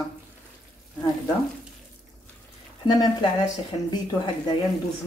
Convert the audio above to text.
هكذا. حنا ما نفلعناش، نبيتو هكذايا ندوز.